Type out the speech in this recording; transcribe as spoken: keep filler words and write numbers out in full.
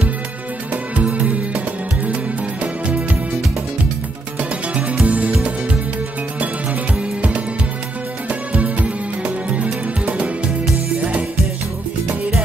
سعيدة شوفي.